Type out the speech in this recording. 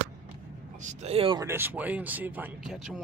I'll stay over this way and see if I can catch them.